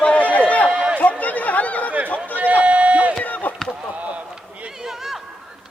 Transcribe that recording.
정준이가 하는 거라고. 정준이가 여기라고.